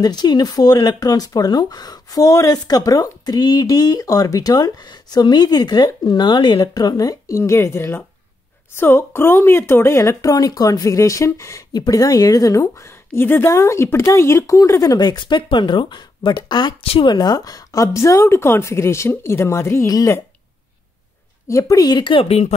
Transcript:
வந்துடுச்சு. இன்னும் 4 எலக்ட்ரான்ஸ் போடணும். 4sக்கு அப்புறம் 3d orbital. So மீதி இருக்கிற 4 எலக்ட்ரானை இங்கே எழுதிடலாம். ஸோ குரோமியத்தோட எலக்ட்ரானிக் கான்ஃபிகரேஷன் இப்படி தான் எழுதணும். இதுதான் இப்படி தான் இருக்குன்றதை நம்ம எக்ஸ்பெக்ட் பண்ணுறோம். பட் ஆக்சுவலாக அப்சர்வ்டு கான்ஃபிகரேஷன் இதை மாதிரி இல்லை. எப்படி இருக்குது அப்படின்னு.